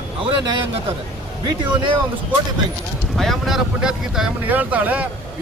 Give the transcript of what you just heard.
ಅವರೇ ನ್ಯಾಯಾಂಗ ಅಂತಾರೆ. BTOನೇ ಒಂದು ಸ್ಪೋರ್ಟ್ ಇದ್ದಂಗೆ. ಅಯ್ಯಮ್ಮನಾರ ಪುಣ್ಯಾತ್ಗೀತ ಅಯ್ಯಮ್ಮನ ಹೇಳ್ತಾಳೆ.